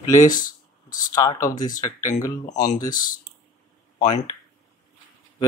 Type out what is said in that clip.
Place the start of this rectangle on this point.